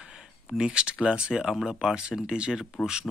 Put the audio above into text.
Next ক্লাসে আমরা পার্সেন্টেজের প্রশ্ন।